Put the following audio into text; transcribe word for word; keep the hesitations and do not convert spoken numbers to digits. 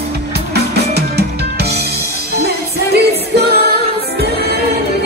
Մեծերից կանցնեն։